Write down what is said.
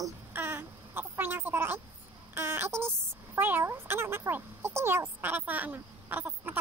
That is for now siguro eh. I finished 4 rows. Ano, not 4. 15 rows para sa ano, para sa.